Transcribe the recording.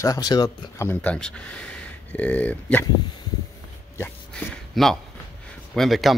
I have said that how many times? Yeah. Now, when they come